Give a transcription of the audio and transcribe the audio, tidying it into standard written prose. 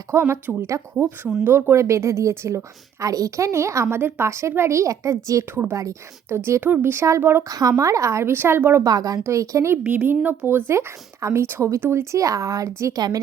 দেখো আমার চুলটা খুব সুন্দর করে বেঁধে দিয়েছিল। আর এখানে আমাদের পাশের বাড়ি একটা জেঠুর বাড়ি, তো জেঠুর বিশাল বড় খামার আর বিশাল বড় বাগান। তো এখানেই বিভিন্ন পোজে আমি ছবি তুলছি, আর যে ক্যামেরা।